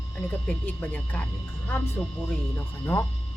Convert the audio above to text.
อันนี้ก็เป็นอีกบรรยากาศหนึ่งค่ะห้ามสูบบุหรี่เนาะค่ะเนาะ